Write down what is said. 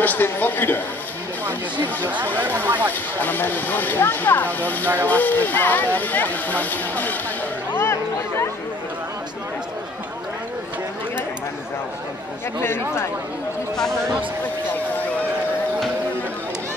Justin van Uden. Ja, ik vind het niet fijn.